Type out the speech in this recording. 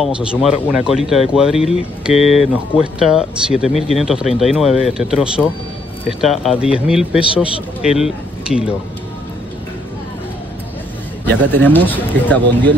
Vamos a sumar una colita de cuadril que nos cuesta 7.539 este trozo. Está a 10.000 pesos el kilo. Y acá tenemos esta bondiola.